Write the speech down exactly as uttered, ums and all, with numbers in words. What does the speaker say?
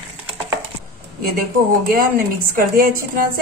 ये देखो हो गया, हमने मिक्स कर दिया अच्छी तरह से।